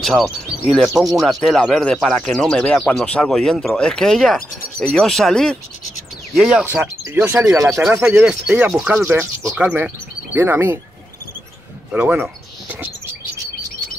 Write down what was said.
Y le pongo una tela verde para que no me vea cuando salgo y entro. Es que ella, yo salir, y ella, yo salir a la terraza y ella buscarme, viene a mí. Pero bueno.